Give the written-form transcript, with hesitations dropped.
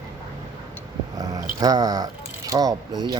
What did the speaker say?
ถ้าชอบหรือยัง